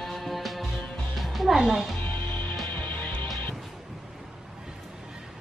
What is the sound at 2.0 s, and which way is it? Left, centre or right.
Music, left.